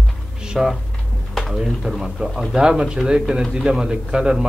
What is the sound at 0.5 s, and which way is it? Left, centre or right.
A man's voice, centre.